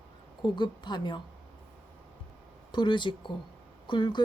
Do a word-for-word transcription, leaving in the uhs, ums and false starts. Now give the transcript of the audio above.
고급하며 부르짖고 굵은.